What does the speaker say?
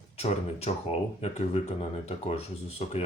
Чорний чохол, який виконаний також з високоякісного.